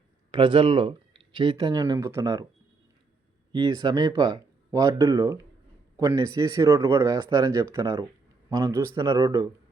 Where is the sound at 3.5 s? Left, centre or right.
Centre.